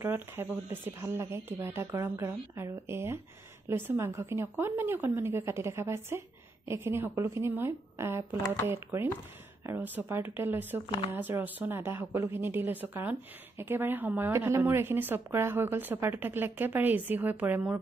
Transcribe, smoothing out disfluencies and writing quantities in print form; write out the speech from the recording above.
বতৰত খাই বহুত বেছি ভাল লাগে কিবা এটা গৰম গৰম। আৰু এয়া লৈছোঁ মাংসখিনি অকণমানি অকণমানিকৈ কাটি, দেখা পাইছে। এইখিনি সকলোখিনি মই পোলাওতে এড কৰিম। আৰু চপাৰটোতে লৈছোঁ পিঁয়াজ, ৰচুন, আদা সকলোখিনি দি লৈছোঁ, কাৰণ একেবাৰে সময়ৰ। এইফালে মোৰ এইখিনি চপ কৰা হৈ গ'ল। চপাৰটো থাকিলে একেবাৰে ইজি হৈ পৰে মোৰ।